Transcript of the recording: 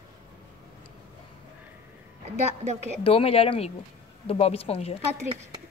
Da o quê? Do melhor amigo do Bob Esponja. Patrick.